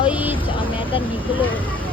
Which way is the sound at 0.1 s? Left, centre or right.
Centre.